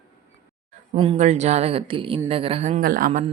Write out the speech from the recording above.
உங்கள் ஜாதகத்தில் இந்த கிரகங்கள் அமர்ந்த.